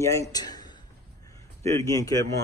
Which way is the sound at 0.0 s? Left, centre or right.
Centre.